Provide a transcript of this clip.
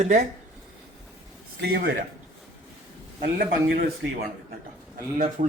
ഇതിന്റെ സ്ലീവ് വരാം. നല്ല ഭംഗിയുള്ള ഒരു സ്ലീവാണ് വരുന്നത് കേട്ടോ. നല്ല ഫുൾ.